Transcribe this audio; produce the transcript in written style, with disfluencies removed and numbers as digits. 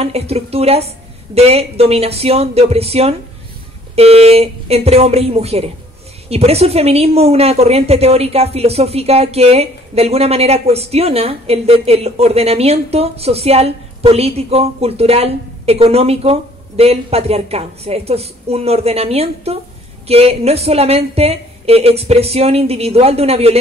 Estructuras de dominación, de opresión entre hombres y mujeres. Y por eso el feminismo es una corriente teórica, filosófica, que de alguna manera cuestiona el ordenamiento social, político, cultural, económico del patriarcado. O sea, esto es un ordenamiento que no es solamente expresión individual de una violencia.